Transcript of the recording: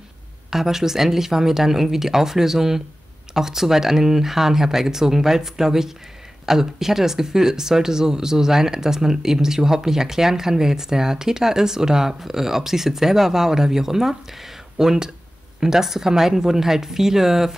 Aber schlussendlich war mir dann irgendwie die Auflösung auch zu weit an den Haaren herbeigezogen, weil es, glaube ich, also ich hatte das Gefühl, es sollte so sein, dass man eben sich überhaupt nicht erklären kann, wer jetzt der Täter ist oder ob sie es jetzt selber war oder wie auch immer. Und um das zu vermeiden, wurden halt viele